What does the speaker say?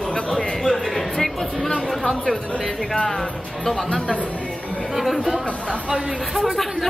옆에 제 거 주문한 거 다음 주에 오는데 제가 너 만난다고 이거밖에 없다. 아, 이거 사고 싶었는데.